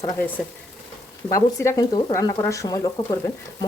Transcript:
হয়েছে। বাবুর্চিরা কিন্তু রান্না করার সময় লক্ষ্য করবেন।